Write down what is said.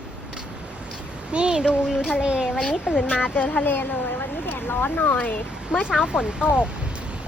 นี่ดูวิวทะเล วันนี้ตื่นมาเจอทะเลเลย วันนี้แดดร้อนหน่อย เมื่อเช้าฝนตก